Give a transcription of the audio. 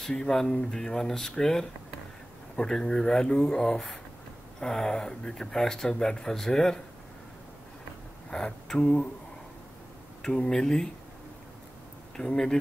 C1 V1 square, putting the value of the capacitor that was here, 2 milli.